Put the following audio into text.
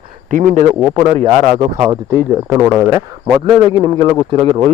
Team ಇಂಡಿಯಾದ opener ಯಾರಾಗೋ ಸಾಧ್ಯತೆ ಇದೆ ಅಂತ ನೋಡೋದಾದ್ರೆ, ಮೊದಲನೇದಾಗಿ ನಿಮಗೆಲ್ಲ ಗೊತ್ತಿರೋ ರೋಹಿತ್.